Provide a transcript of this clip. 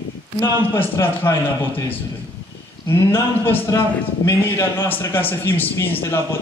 N-am păstrat haina botezului. N-am păstrat menirea noastră ca să fim sfinți de la botez.